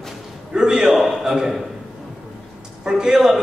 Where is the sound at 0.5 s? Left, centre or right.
Centre.